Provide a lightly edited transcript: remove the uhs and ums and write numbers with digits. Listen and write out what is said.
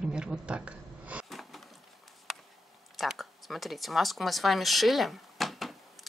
Например, вот так. Так, смотрите, маску мы с вами сшили.